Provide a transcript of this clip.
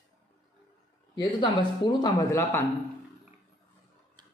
Yaitu tambah 10 tambah 8.